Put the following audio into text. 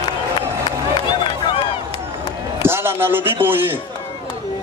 Tala, nalobi boye.